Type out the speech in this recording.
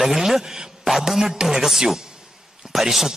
18 രഹസ്യവും പരിശുദ്ധ.